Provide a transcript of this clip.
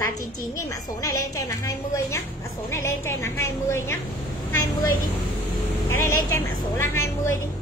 Giá 99.000, mã số này lên cho em là 20 nhá. Mã số này lên cho em là 20 nhá. 20 đi. Cái này lên cho em mã số là 20 đi.